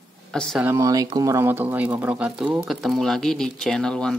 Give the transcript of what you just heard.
Assalamualaikum warahmatullahi wabarakatuh. Ketemu lagi di channel One.